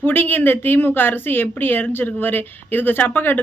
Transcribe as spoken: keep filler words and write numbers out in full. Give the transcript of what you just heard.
பிடுங்கி இந்த திமுக அரசு எப்படி எரிஞ்சிருக்கு. இதுக்கு சப்பக்கட்டு.